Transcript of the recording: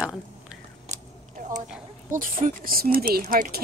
That one. They're all $1. Old fruit smoothie, hard candy.